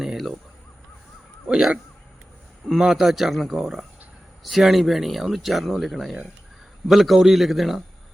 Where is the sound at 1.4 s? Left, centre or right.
Centre.